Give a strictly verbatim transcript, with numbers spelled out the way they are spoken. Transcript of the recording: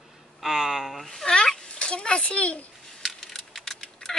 Um, I cannot see.